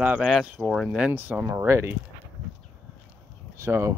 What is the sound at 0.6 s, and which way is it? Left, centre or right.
Speech, centre.